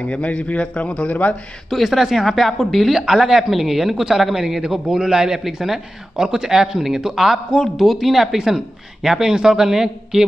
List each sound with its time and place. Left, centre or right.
0.0 s a man's voice: left
1.7 s a woman's voice: centre